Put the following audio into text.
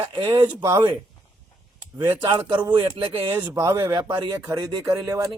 એ જ ભાવે વેચાણ કરવું, એટલે કે એ જ ભાવે વેપારીએ ખરીદી કરી લેવાની.